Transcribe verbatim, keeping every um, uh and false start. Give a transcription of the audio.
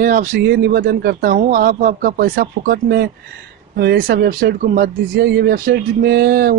मैं आपसे ये निवेदन करता हूँ, आप आपका पैसा फुकट में ऐसा वेबसाइट को मत दीजिए। ये वेबसाइट में।